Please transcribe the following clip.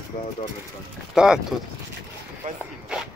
Благодарность вам. Та тут. Спасибо.